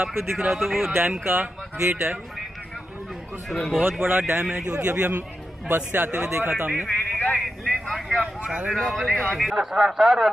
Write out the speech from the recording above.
आपको दिख रहा है तो वो डैम का गेट है, बहुत बड़ा डैम है जो कि अभी हम बस से आते हुए देखा था हमने।